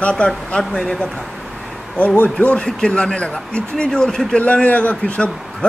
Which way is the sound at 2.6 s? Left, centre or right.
Centre.